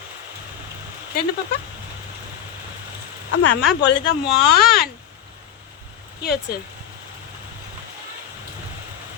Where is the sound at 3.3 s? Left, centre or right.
Left.